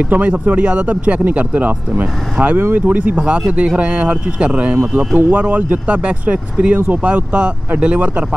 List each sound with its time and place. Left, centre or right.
0.1 s speech: right